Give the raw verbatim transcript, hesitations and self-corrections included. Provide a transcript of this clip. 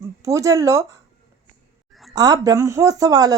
పూజల్లో ఆ బ్రహ్మోత్సవాల.